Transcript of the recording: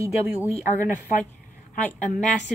WWE are going to fight a massive.